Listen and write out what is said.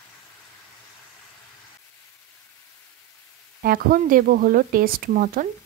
এখন দেব হলো টেস্ট মতন।